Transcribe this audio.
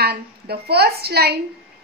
And the first line.